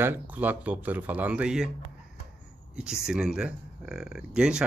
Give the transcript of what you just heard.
Kulak lobları falan da iyi. İkisinin de. Genç.